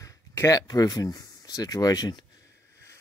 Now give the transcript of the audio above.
Cat proofing situation.